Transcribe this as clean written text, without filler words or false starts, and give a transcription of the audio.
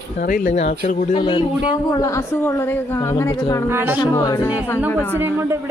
അറിയില്ല, ഇനി ആൾക്കാർ കൂടുതൽ അസുഖമുള്ളവരെ അങ്ങനെയൊക്കെ കാണുന്ന വിഷമമാണ്, കൊച്ചിനെയും കൊണ്ട്.